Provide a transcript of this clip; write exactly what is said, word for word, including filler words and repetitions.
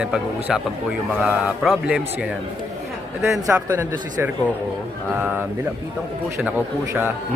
Pag-uusapan po yung mga problems, ganyan. And then, sakto nandun si Sir Coco. Um, nilapitan ko po siya, nakaupo siya.